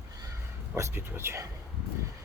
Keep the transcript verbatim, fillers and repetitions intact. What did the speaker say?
Воспитувати.